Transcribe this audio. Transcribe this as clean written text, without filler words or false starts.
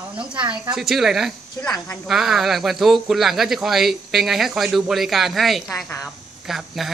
น้องชายครับ ชื่ออะไรนะ ชื่อหลังพันธุ หลังพันธุคุณหลังก็จะคอยเป็นไงฮะคอยดูบริการให้ ใช่ครับ ครับนะฮะ